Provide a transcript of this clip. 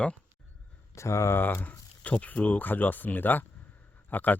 자, 접수 가져왔습니다. 아까.